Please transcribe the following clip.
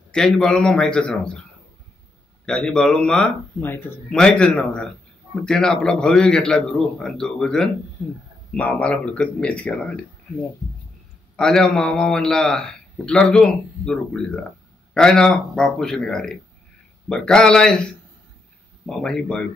त्यांनी बाळूमामा माहीतच नव्हता. त्यांनी बाळूमामा माहीतच नव्हता. मग त्यानं आपला भाऊ घेतला बिरू आणि दोघंजण मामाला हुडकत मेथक्याला आले. आल्या मामा म्हणला, कुठला रे तू? दुरुकुडीचा. काय नाव? बापू शिनगारे. बरं, का आलायस? मामा ही बायको.